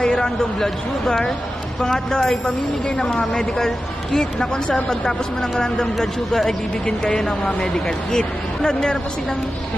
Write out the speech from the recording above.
Ay random blood sugar. Pangatlo ay pamimigay ng mga medical kit na kung saan pagtapos mo ng random blood sugar ay bibigyan kayo ng mga medical kit. Sunod, meron po silang